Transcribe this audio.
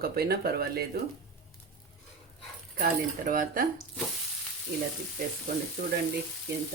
కాకపోయినా పర్వాలేదు. కాలిన తర్వాత ఇలా తిప్పేసుకోండి. చూడండి ఎంత.